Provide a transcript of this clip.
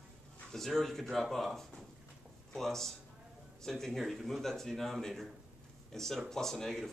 The 0 you could drop off, plus, same thing here, you can move that to the denominator. Instead of plus a negative.